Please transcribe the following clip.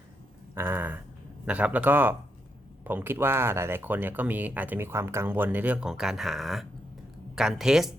นะครับ แล้วก็ ผมคิดว่าหลาย ๆ คนเนี่ยก็อาจจะมีความกังวลในเรื่องของการหา การ test.